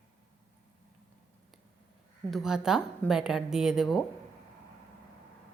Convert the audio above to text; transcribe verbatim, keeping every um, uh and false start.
দু হাতা ব্যাটার দিয়ে দেব।